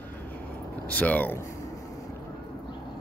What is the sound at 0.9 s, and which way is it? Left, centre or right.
Speech, left.